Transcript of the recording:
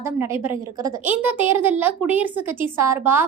நடைபெற இருக்கிறது. இந்த தேர்தலில் குடியரசுக் கட்சி சார்பா